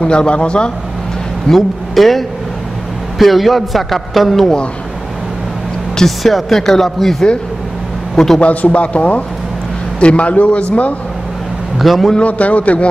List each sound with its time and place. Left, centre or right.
0.0 s a man's voice: left
1.5 s a man's voice: centre
6.0 s speech: centre
8.4 s a man's voice: left
11.8 s a man's voice: centre
12.2 s a man's voice: left